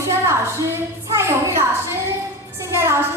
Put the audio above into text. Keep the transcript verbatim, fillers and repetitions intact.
轩老师、蔡永玉老师，谢谢老师。